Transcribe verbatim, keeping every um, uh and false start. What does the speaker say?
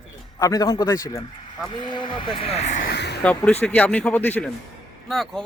আপনি তখন কোথায় ছিলেন? আমি ওনার পেছনে আসছি। তা পুলিশকে কি আপনি খবর দিয়েছিলেন? না, খবর।